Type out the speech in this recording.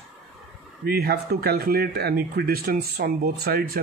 We have to calculate an equidistance on both sides.